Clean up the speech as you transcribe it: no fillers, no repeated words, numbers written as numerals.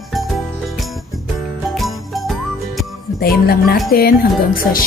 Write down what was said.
Antayin lang natin hanggang sa